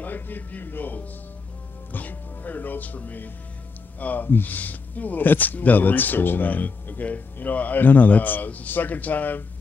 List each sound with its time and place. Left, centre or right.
0.0 s speech: left